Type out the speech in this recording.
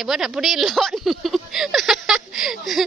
ເບິດຫັ້ນ ພໍດີລົ້ນ.